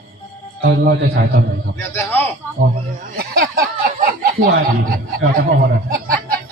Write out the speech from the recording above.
เราจะฉายตอนไหนครับ เดี๋ยวแต่เฮา อ๋อ ผู้ว่าดีเนี่ยเราจะเข้ามา